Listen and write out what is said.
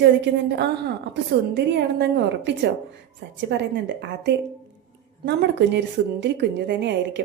ചോദിക്കുന്നുണ്ട്, ആഹാ അപ്പൊ സുന്ദരിയാണെന്നങ്ങ് ഉറപ്പിച്ചോ? സച്ചി പറയുന്നുണ്ട്, അതെ, നമ്മുടെ കുഞ്ഞൊരു സുന്ദരി കുഞ്ഞു തന്നെ ആയിരിക്കും.